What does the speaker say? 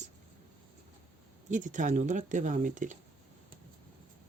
7 tane olarak devam edelim.